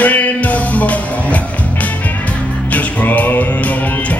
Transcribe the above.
Ain't nothing but just crying all the time.